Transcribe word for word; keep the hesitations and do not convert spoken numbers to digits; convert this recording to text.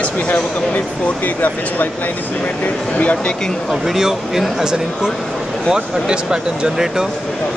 We have a complete four K graphics pipeline implemented. We are taking a video in as an input for a test pattern generator.